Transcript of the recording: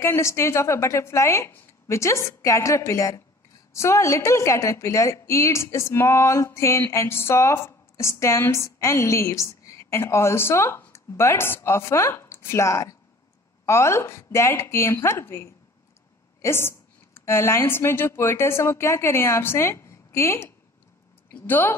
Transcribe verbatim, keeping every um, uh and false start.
Stage of a butterfly, which is caterpillar. So a little caterpillar eats small, thin and soft stems and leaves and also buds of a flower. All that came her way. इस lines में जो poetess है वो क्या कह रही हैं आपसे कि जो।